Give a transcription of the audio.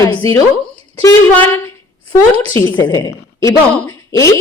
0031437 এবং 8।